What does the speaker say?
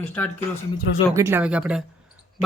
Start કર્યો છે મિત્રો. જો કેટલા વાગે આપણે?